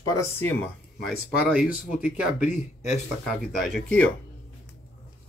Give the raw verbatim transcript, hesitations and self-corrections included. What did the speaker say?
Para cima. Mas para isso vou ter que abrir esta cavidade aqui, ó.